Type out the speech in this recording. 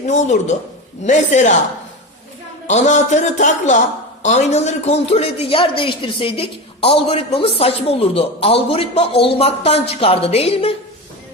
Ne olurdu? Mesela anahtarı takla, aynaları kontrol edip yer değiştirseydik algoritmamız saçma olurdu. Algoritma olmaktan çıkardı, değil mi?